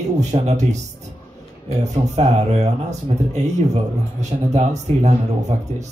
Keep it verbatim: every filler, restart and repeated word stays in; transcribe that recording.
Okänd artist eh, från Färöarna som heter Eivør. Jag känner inte alls till henne då faktiskt.